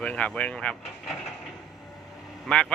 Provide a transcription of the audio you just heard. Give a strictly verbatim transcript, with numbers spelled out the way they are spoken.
เบิ่งครับเบิ่งครับ มาก